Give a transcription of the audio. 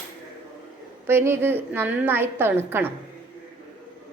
അപ്പോൾ ഇനി ഇത് നന്നായി തണുക്കണം.